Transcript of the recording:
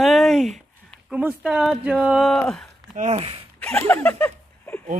Ay, kumusta, Jo? Ah.